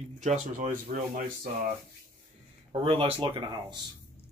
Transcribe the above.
Dresser is always real nice, a real nice look in a house.